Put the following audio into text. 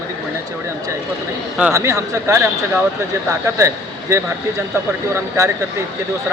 बोलण्याची एवढी आमची ऐकत नाही. आम्ही आमचं कार्य, आमच्या गावातलं जे ताकद आहे, जे भारतीय जनता पार्टीवर आम्ही कार्यकर्ते इतके दिवस.